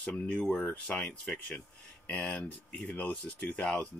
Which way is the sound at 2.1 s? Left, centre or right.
Left.